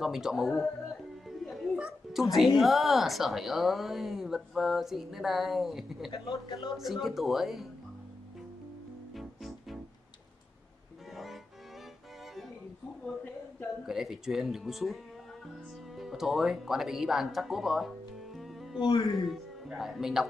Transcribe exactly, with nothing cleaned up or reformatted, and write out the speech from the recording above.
Do mình chọn em u. Chút gì nữa, trời ơi, vật vờ xịn thế này. Xin cái tuổi. Cái đấy phải truyền, đừng có sút. Thôi, con này bị ghi bàn chắc cốp rồi. Ui. Đấy, mình đọc.